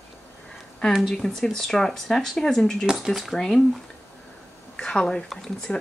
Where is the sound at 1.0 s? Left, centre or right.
Centre.